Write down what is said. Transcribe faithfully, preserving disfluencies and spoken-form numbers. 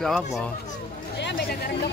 Gak apa-apa.